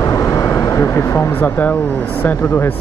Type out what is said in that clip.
Viu que fomos até o centro do Recife.